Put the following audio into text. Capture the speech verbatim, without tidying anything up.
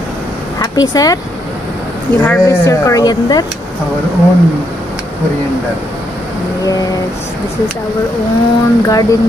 Happy, sir? You harvest your coriander? Our own coriander. Yes, this is our own garden.